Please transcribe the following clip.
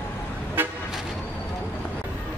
(no speech)